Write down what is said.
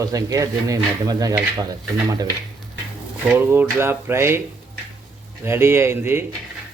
కోసంకే దీన్ని మధ్య మధ్య కలపాలి, చిన్న మంట పెట్టి. కోడిగుడ్ల ఫ్రై రెడీ అయింది.